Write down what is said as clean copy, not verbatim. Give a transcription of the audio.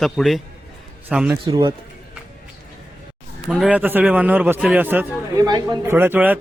आता पुढे सामन्यात सुरुवात. मंडळी, आता सगळे मान्यवर बसलेले असतात. थोड्याच वेळात.